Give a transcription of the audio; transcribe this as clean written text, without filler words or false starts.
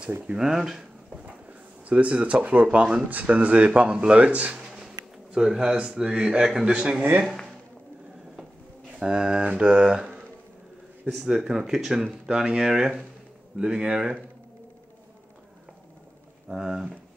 Take you round. So this is the top floor apartment, then there's the apartment below it. So it has the air conditioning here, and this is the kind of kitchen, dining area, living area.